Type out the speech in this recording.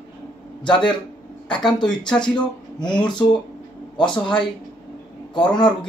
যাদের একান্ত ইচ্ছা ছিল মুমূর্ষু অসহায় করোনা রোগী।